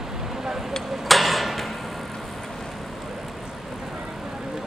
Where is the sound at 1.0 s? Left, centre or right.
Centre.